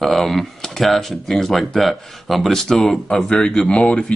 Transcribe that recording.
cache and things like that. But it's still a very good mode. If you